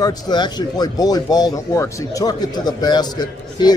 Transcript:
Starts to actually play bully ball and it works. He took it to the basket. He